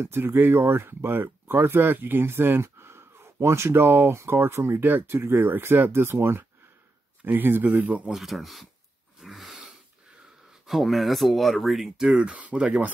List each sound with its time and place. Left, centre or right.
0.0 s speech: right
4.8 s speech: right
8.1 s speech: centre
9.2 s sneeze: centre
10.7 s speech: centre